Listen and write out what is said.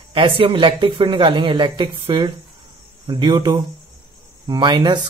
ऐसे हम electric field निकालेंगे, electric field due to minus।